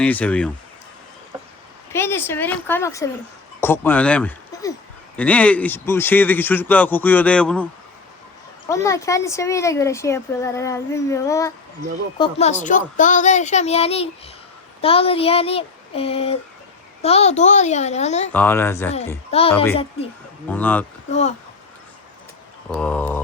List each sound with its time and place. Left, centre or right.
0.0 s speech: centre
1.9 s speech: centre
8.7 s speech: centre
18.3 s speech: centre
19.3 s speech: left
20.5 s speech: centre
21.1 s speech: left
22.7 s speech: centre